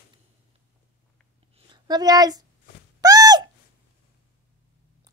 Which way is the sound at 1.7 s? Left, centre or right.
Centre.